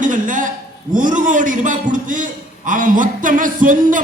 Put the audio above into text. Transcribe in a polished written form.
1 கோடி ரூபாய் கொடுத்து அவன் மொத்தமா சொந்த.